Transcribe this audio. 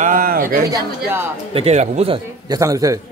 Ah, ok. Ya. ¿De qué? ¿De las pupusas? ¿Ya están las de ustedes?